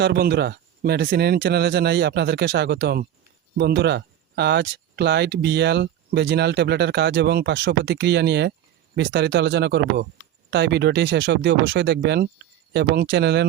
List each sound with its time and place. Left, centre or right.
0.0 s speech: right